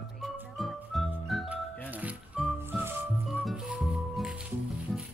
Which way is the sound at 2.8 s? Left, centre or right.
Right.